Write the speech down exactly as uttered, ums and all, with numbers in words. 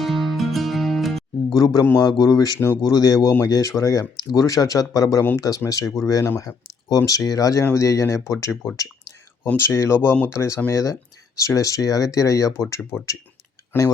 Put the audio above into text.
குரு பிரம்மா குரு விஷ்ணு குரு தேவோ மகேஸ்வரக குரு சாட்சாத் பரபிரமம் தஸ்மை ஸ்ரீ குருவே நமக. ஓம் ஸ்ரீ ராஜகணபதி ஐயனே போற்றி போற்றி. ஓம் ஸ்ரீ லோபாமுத்திரை சமேத ஸ்ரீ ஸ்ரீ அகத்தியர் ஐயா போற்றி போற்றி. அனைவருக்கும்.